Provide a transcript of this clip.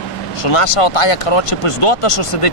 Що наша отая, короче, пиздота, що сидить.